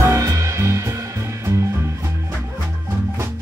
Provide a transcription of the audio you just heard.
(no speech)